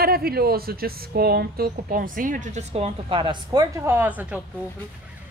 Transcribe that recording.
Maravilhoso desconto, cupomzinho de desconto para as cor de rosa de outubro.